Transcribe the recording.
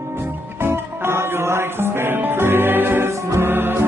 How'd you like to spend Christmas?